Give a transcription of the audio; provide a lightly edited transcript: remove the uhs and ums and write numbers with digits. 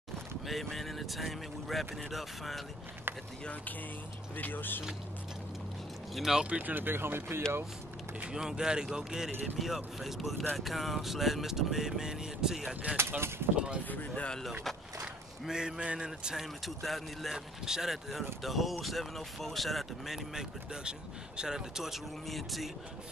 Made Man Entertainment, we wrapping it up finally at the Young King video shoot. You know, featuring the big homie P.O. If you don't got it, go get it. Hit me up. Facebook.com/MrMadeManENT. I got you. Free download. Made Man Entertainment 2011. Shout out to the whole 704. Shout out to Manny Mac Productions. Shout out to Torture Room ENT.